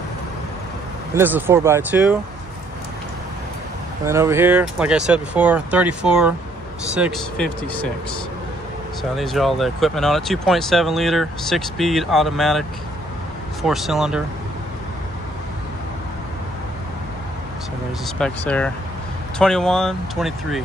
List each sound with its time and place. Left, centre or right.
1.1 s speech: centre
4.0 s speech: centre
9.1 s speech: centre
18.0 s speech: centre